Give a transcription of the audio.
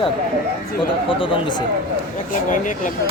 কত কত দাম দিছে? 1 লাখ ভাঙে 1 লাখ।